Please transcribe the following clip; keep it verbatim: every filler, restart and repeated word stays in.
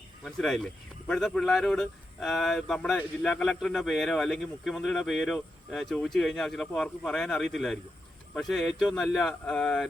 മനസ്സിലായില്ലേ? ഇപ്പോഴത്തെ പിള്ളേരോട് ആ, നമ്മുടെ ജില്ലാ കളക്ടറിന്റെ പേരോ അല്ലെങ്കിൽ മുഖ്യമന്ത്രിയുടെ പേരോ ആ, ചോദിച്ചു കഴിഞ്ഞാൽ ചിലപ്പോൾ അവർക്ക് പറയാൻ അറിയത്തില്ലായിരിക്കും. പക്ഷേ ഏറ്റവും നല്ല ആ,